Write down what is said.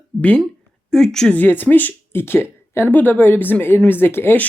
1372. Yani bu da böyle bizim elimizdeki eş.